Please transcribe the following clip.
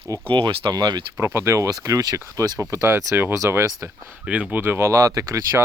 У когось там навіть пропаде у вас ключик, хтось попитається його завести. Він буде волати, кричати.